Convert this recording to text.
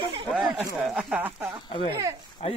A ver, ahí.